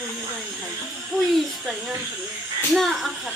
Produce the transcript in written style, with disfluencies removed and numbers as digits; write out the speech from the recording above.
Pui sw kai ngam puni, na akhat.